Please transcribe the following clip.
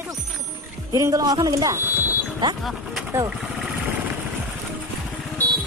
दिरिं दलङाव खामायगोन दा? हा? औ।